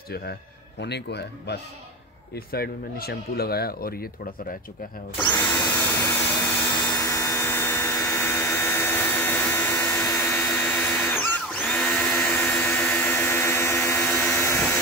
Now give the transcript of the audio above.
जो है होने को है। बस इस साइड में मैंने शैम्पू लगाया और ये थोड़ा सा रह चुका है।